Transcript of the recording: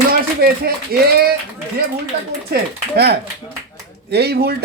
79 পেয়েছে। এ যে ভুলটা করছে, হ্যাঁ, এই ভুলটা।